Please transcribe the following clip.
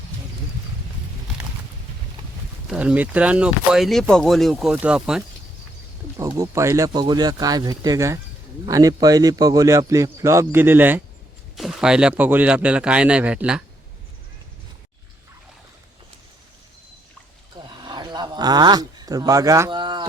तर मित्रांनो, पहिली पगोली उकवतो आपण. बघू पहिल्या पगोलीला काय भेटते काय. आणि पहिली पगोली आपली फ्लॉप गेलेली आहे. तर पहिल्या पगोलीला आपल्याला काय नाही भेटला. हा, तर बघा.